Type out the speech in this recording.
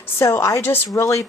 So I just really